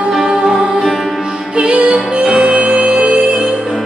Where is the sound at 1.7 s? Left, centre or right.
Right.